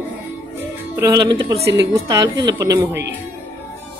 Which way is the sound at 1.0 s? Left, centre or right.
Centre.